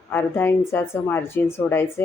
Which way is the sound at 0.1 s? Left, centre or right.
Centre.